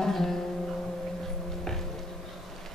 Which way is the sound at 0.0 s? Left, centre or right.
Centre.